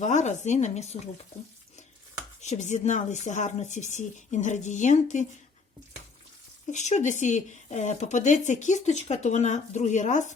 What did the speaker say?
Два рази на м'ясорубку, щоб з'єдналися гарно ці всі інгредієнти. Якщо десь і попадеться кісточка, то вона другий раз.